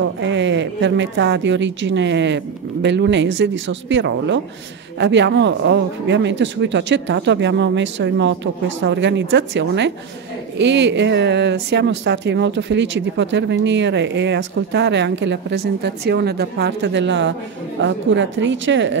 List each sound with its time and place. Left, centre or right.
0.0 s speech: right